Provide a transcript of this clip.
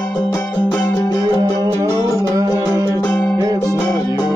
You don't know that it's not your.